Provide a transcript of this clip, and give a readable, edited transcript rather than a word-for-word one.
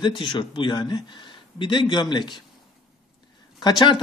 De tişört bu yani. Bir de gömlek. Kaçar